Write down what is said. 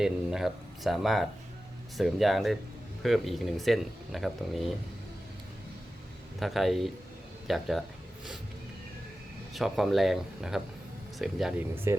นนะครับ สามารถเสริมยางได้เพิ่มอีกหนึ่งเส้นนะครับ ตรงนี้ ถ้าใคร อยากจะ ชอบความแรงนะครับ เสริมยางอีกหนึ่งเส้น